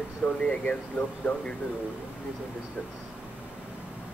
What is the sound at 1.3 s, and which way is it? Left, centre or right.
Speech, left.